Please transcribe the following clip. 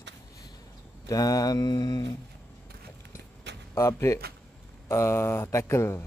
Dan pabrik tegel.